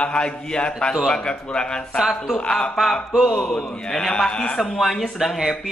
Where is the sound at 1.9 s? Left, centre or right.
Centre.